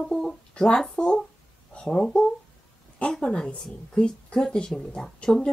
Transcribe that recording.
Dreadful, horrible, agonizing. 그런 뜻입니다. 점점.